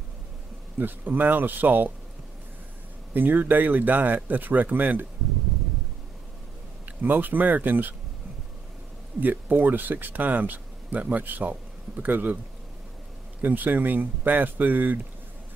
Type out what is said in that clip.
This amount of salt in your daily diet that's recommended. Most Americans get 4 to 6 times that much salt because of consuming fast food,